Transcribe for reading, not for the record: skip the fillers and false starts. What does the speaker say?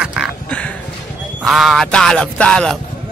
ثعلب ثعلب.